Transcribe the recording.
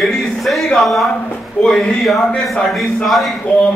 جیہڑی صحیح گل آ، اوہ ایہی آ کہ ساڈی ساری قوم۔